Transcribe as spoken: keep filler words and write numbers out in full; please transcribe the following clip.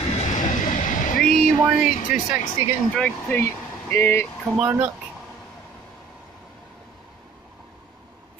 Three one eight two sixty getting dragged to uh, Kilmarnock.